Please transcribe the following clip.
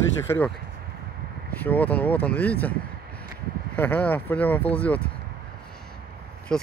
Смотрите, хорек. Еще вот он, видите? Ага, прямо ползет. Сейчас.